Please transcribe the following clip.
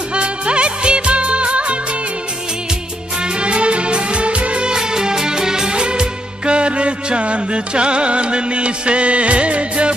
मोहब्बत की बातें। करे चांद चांदनी से जब।